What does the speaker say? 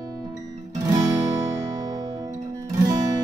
(no speech)